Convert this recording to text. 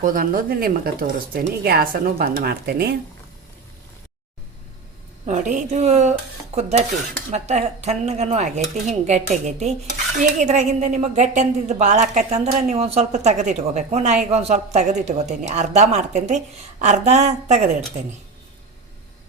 ಅನ್ನೋದು ನಿಮಗೆ ತೋರಿಸ್ತೇನೆ. ಗ್ಯಾಸನ್ನು ಬಂದ್ ಮಾಡ್ತೇನೆ. ನೋಡಿ, ಇದು ಕುದ್ದತಿ ಮತ್ತು ತಣ್ಣಗನೂ ಆಗೈತಿ, ಹಿಂಗೆ ಗಟ್ಟಿ ಆಗೈತಿ. ಈಗ ಇದ್ರಾಗಿಂದ ನಿಮಗೆ ಗಟ್ಟಿ ಅಂದಿದ್ದು ಭಾಳ ಆಕೈತೆ ಅಂದ್ರೆ ನೀವು ಒಂದು ಸ್ವಲ್ಪ ತೆಗೆದಿಟ್ಕೋಬೇಕು. ನಾ ಈಗ ಒಂದು ಸ್ವಲ್ಪ ತೆಗೆದಿಟ್ಕೋತೀನಿ, ಅರ್ಧ ಮಾಡ್ತೀನಿ ರೀ, ಅರ್ಧ ತೆಗೆದಿಡ್ತೀನಿ.